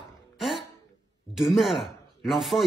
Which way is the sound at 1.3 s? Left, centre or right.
Centre.